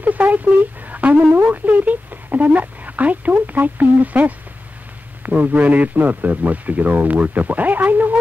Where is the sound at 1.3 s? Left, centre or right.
Right.